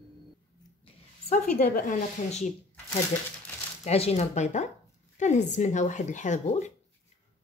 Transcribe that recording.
صافي دابا أنا كنجيب هاد العجينة البيضاء كنهز منها واحد الحربول.